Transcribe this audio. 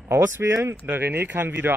Auswählen. Der René kann wieder